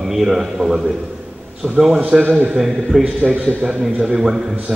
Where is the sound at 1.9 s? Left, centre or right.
Right.